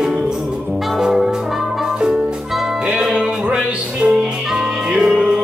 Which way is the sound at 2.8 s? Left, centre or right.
Centre.